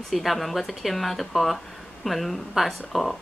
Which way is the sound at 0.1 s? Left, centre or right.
Centre.